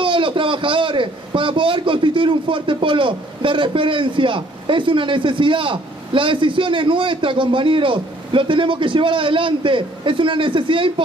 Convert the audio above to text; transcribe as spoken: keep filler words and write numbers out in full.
Todos los trabajadores para poder constituir un fuerte polo de referencia. Es una necesidad. La decisión es nuestra, compañeros. Lo tenemos que llevar adelante. Es una necesidad importante.